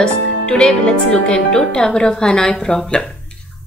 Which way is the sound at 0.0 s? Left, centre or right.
Centre.